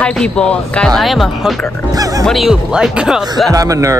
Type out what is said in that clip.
Hi people, guys, I am a hooker. What do you like about that? And I'm a nerd.